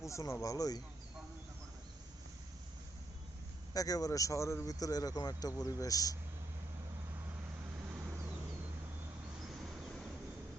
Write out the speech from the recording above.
উঁচু না, ভালোই। একেবারে শহরের ভিতরে এরকম একটা পরিবেশ।